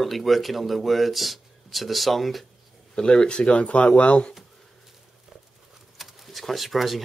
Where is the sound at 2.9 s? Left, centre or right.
Centre.